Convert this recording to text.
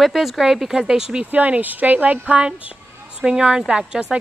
Whip is great because they should be feeling a straight leg punch. Swing your arms back just like